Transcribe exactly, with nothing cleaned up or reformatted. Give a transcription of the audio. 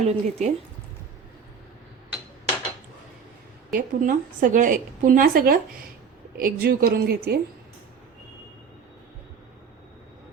घालून घेते. पुन्हा सगळं पुन्हा सगळं एकजीव करून घेते.